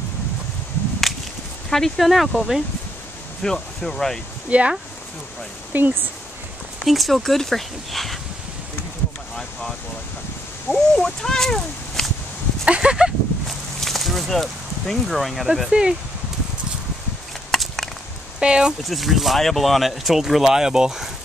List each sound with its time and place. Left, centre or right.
1.1 s whip: centre
1.7 s speech: centre
3.4 s speech: centre
4.5 s speech: right
6.8 s speech: centre
10.7 s speech: centre
12.6 s speech: centre
13.5 s a sound: centre
17.5 s chop: centre
18.4 s speech: centre
18.9 s speech: centre